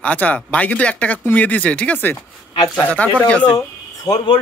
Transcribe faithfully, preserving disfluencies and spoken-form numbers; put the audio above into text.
আচ্ছা ভাই কিন্তু এক টাকা কমিয়ে দিয়েছে, ঠিক আছে। আচ্ছা, তারপর কি আছে? ফোর।